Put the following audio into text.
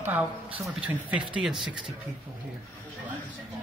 About somewhere between 50 and 60 people here.